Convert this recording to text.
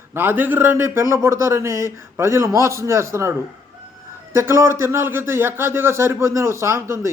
నా దగ్గర రండి పిల్లలు పుడతారని ప్రజలు మోసం చేస్తున్నాడు. తిక్కలోడు తిన్నాలకైతే ఎక్కాదిగా సరిపోయిందని ఒక సామెత ఉంది.